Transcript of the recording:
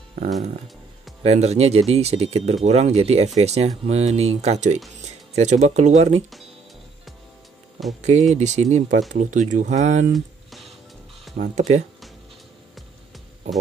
Rendernya jadi sedikit berkurang, jadi FPS-nya meningkat cuy. Kita coba keluar nih. Oke, di sini 47-an. Mantap ya.